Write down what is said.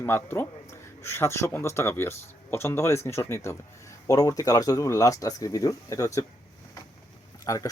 মাত্র 750 টাকা ভিউয়ার্স। পছন্দ হলে স্ক্রিনশট নিতে হবে। পরবর্তী কালার চলে যাবো লাস্ট আজকের ভিডিওর। এটা হচ্ছে আরেকটা।